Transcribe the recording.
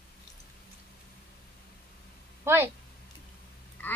होय.